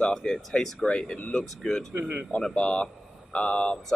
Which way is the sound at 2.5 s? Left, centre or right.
Left.